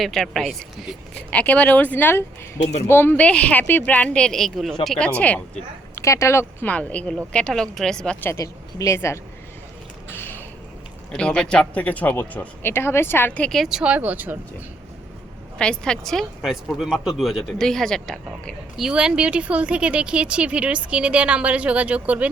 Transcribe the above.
এটার প্রাইস একেবারে original Bombay happy ব্র্যান্ডের এগুলো, ঠিক আছে? ক্যাটালগ মাল এগুলো, ক্যাটালগ ড্রেস বাচ্চাদের ব্লেজার। এটা হবে 4 থেকে 6 বছর। এটা হবে 4 থেকে 6 বছর। প্রাইস থাকছে, প্রাইস পড়বে মাত্র 2000 টাকা। 2000 টাকা। ওকে, ইউএন বিউটিফুল থেকে দেখিয়েছি, ভিডিওর স্ক্রিনে দেওয়া নাম্বারে যোগাযোগ করবেন।